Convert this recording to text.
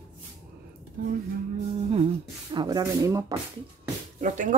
Ahora venimos para aquí. Los tengo.